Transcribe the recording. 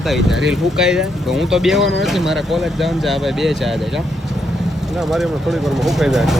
Reel ફૂકાઈ જાય તો હું તો બેવાનો નથી, મારે કોલેજ જવાનું છે. આ ભાઈ બે છે આજે. ના, મારી હમણાં થોડીક વારમાં સુકાઈ જાય.